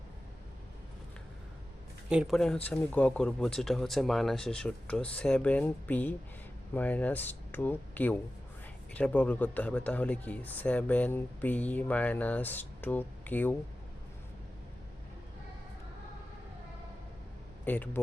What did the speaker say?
এরপরে হচ্ছে আমি গ করব, যেটা হচ্ছে মাইনাসের সূত্র, 7p minus 2q, এটা বর্গ করতে হবে। তাহলে কি 7p minus 2q এর।